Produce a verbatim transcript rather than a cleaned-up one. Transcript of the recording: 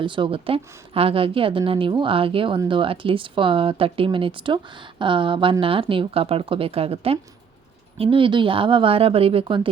ಕಲಸೋಗುತ್ತೆ. ಹಾಗಾಗಿ ಅದನ್ನು ನೀವು ಹಾಗೆ ಒಂದು at least thirty minutes to one hour ನೀವು ಕಾಪಾಡ್ಕೋಬೇಕಾಗುತ್ತೆ. ಇನ್ನು ಇದು ಯಾವ ವಾರ ಬರಿಬೇಕು ಅಂತ.